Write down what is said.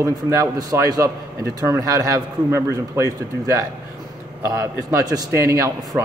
From that with the size up and determine how to have crew members in place to do that. It's not just standing out in front.